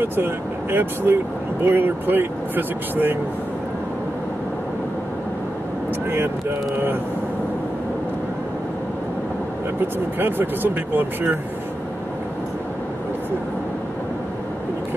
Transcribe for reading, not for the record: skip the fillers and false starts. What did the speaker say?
It's an absolute boilerplate physics thing. And that puts them in conflict with some people, I'm sure. Any